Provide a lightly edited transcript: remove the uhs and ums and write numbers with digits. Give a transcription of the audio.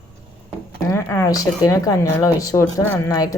ആവശ്യത്തിന് കഞ്ഞിവെള്ളം ഒഴിച്ച് കൊടുത്ത് നന്നായിട്ട്.